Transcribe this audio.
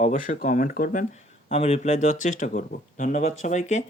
অবশ্যই কমেন্ট করবেন, আমি রিপ্লাই দেওয়ার চেষ্টা করব। ধন্যবাদ সবাইকে।